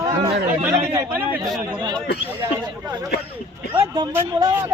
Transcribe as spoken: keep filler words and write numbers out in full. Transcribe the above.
ધમન બોલાવો.